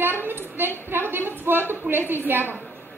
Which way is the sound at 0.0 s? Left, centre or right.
Right.